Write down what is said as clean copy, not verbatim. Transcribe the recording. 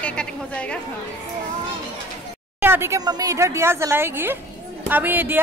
Cake cutting हो जाएगा। हाँ। आदि के मम्मी इधर दिया जलाएगी। अभी दिया।